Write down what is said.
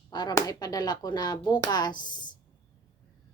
Para maipadala ko na bukas.